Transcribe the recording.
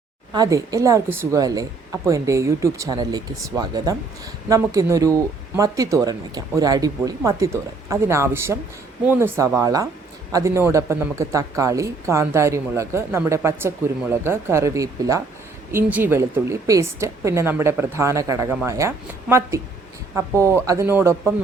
അതെ, എല്ലാവർക്കും സുഖമല്ലേ? അപ്പോൾ എന്റെ യൂട്യൂബ് ചാനലിലേക്ക് സ്വാഗതം. നമുക്കിന്നൊരു മത്തിത്തോരൻ വയ്ക്കാം, ഒരു അടിപൊളി മത്തിത്തോരൻ. അതിനാവശ്യം 3 സവാള, അതിനോടൊപ്പം നമുക്ക് തക്കാളി, കാന്താരി മുളക്, നമ്മുടെ പച്ചക്കുരുമുളക്, കറിവേപ്പില, ഇഞ്ചി വെളുത്തുള്ളി പേസ്റ്റ്, പിന്നെ നമ്മുടെ പ്രധാന ഘടകമായ മത്തി. അപ്പോൾ അതിനോടൊപ്പം